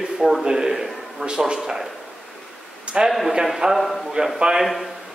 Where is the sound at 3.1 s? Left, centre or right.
Centre.